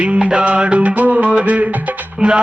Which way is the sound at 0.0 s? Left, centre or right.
Right.